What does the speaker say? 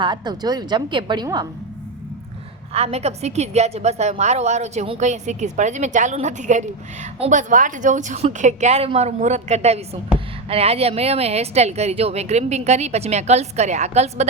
આ તો જોયું, ચમકે પડ્યું આમ. આ મેકઅપ શીખી જ ગયા છે, બસ હવે મારો વારો છે, હું કઈ શીખીશ, પણ હજી મેં ચાલુ નથી કર્યું. હું બસ વાટ જોઉં છું કે ક્યારે મારું મુહૂર્ત કઢાવીશું. અને આજે મેં હેરસ્ટાઈલ કરી, જો મેં ક્રિમ્પિંગ કરી, પછી મેં કર્લ્સ કર્યા. આ કર્લ્સ બધા.